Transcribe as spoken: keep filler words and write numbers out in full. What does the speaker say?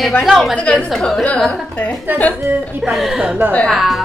没关系，知道我们点什么可乐？对，这只是一般的可乐。好。